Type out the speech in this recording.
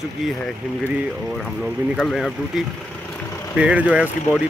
चुकी है हिमगिरी और हम लोग भी निकल रहे हैं अब ड्यूटी। पेड़ जो है उसकी बॉडी।